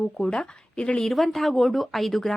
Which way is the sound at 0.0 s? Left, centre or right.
Centre.